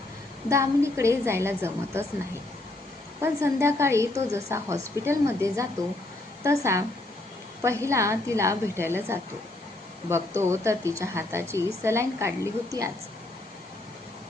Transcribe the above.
दामिनीकडे जायला जमतच नाही. पण संध्याकाळी तो जसा हॉस्पिटलमध्ये जातो तसा पहिला तिला भेटायला जातो. बघतो तर तिच्या हाताची सलाईन काढली होती आज.